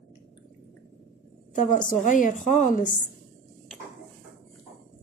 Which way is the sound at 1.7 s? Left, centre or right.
Left.